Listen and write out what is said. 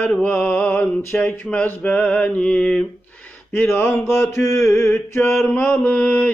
Kervan çekmez beni. Bir anga tüccar malı.